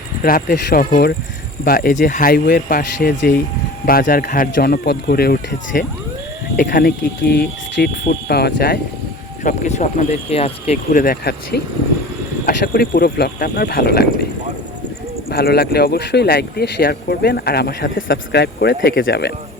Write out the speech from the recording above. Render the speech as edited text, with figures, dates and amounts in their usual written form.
রাতের শহর বা এই যে হাইওয়ের পাশে যেই বাজারঘাট জনপদ গড়ে উঠেছে, এখানে কি কি স্ট্রিট ফুড পাওয়া যায় সব কিছু আপনাদেরকে আজকে ঘুরে দেখাচ্ছি। আশা করি পুরো ব্লগটা আপনার ভালো লাগবে। ভালো লাগলে অবশ্যই লাইক দিয়ে শেয়ার করবেন আর আমার সাথে সাবস্ক্রাইব করে থেকে যাবেন।